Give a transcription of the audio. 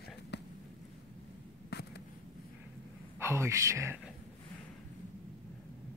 Holy shit.